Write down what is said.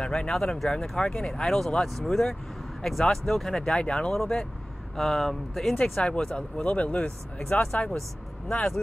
Right now that I'm driving the car again, it idles a lot smoother. Exhaust note kind of died down a little bit. The intake side was a little bit loose. Exhaust side was not as loose.